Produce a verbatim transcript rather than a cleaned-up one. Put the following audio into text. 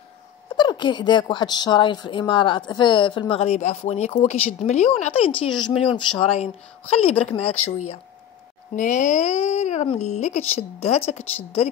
بركي حداك واحد الشهرين في الإمارات، في, في المغرب عفوا، ياك هو كيشد مليون، عطية انت جوج مليون في شهرين وخليه يبرك معاك شوية. ناري راه ملي كتشدها حتى كتشدها.